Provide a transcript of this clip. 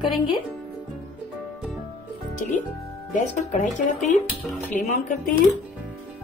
करेंगे। चलिए गैस पर कढ़ाई चढ़ाते हैं, फ्लेम ऑन करते हैं।